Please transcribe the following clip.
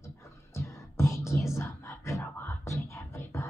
Thank you so much for watching, everybody.